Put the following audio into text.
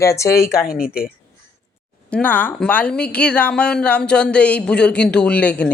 গেছে এই কাহিনীতে। না, বাল্মীকির রামায়ণ রামচন্দ্রে এই পুজোর কিন্তু উল্লেখ নেই।